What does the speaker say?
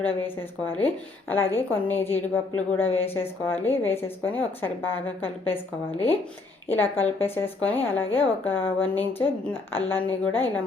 కూడా వేసేసుకోవాలి. అలాగే కొన్ని జీడిపప్పులు కూడా వేసేసుకోవాలి. వేసేసుకొని ఒకసారి బాగా కలిపేసుకోవాలి. ఇలా కలిపేసేసుకొని అలాగే ఒక 1 ఇంచు అల్లాన్ని కూడా ఇలా.